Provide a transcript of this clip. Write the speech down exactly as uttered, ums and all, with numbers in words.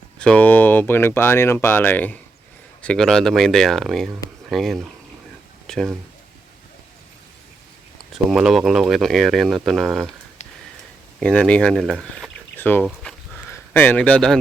So, pag nagpaani ng palay, sigurado may dayami. Ayan, oh. Diyan. So, malawak-lawak itong area na to na inanihan nila. So, ayan, nagdadaan.